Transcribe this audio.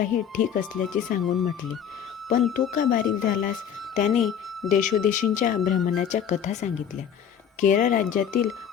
काही ठीक असल्याचे सांगून म्हटले, पण तू का बारीक झालास? त्याने देशोदेशींच्या भ्रमणाच्या कथा सांगितल्या. केरळ राज्यातील.